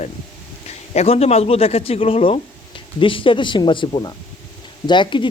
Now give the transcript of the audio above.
এখন যে মাছগুলো দেখাচ্ছি এগুলো হলো দেশি জাতের শিং মাছের পোনা, যা 1 কেজি।